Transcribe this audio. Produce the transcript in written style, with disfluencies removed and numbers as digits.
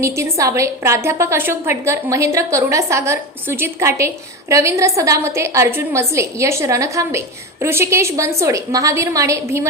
नितीन साबळे, प्राध्यापक अशोक भटगर, महेंद्र करुणासागर, सुजित काटे, रवींद्र सदामते, अर्जुन मजले, यश रणखांबे, ऋषिकेश बनसोडे, महावीर माने, भीम.